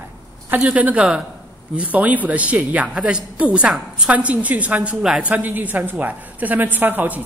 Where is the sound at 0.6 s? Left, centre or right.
Centre.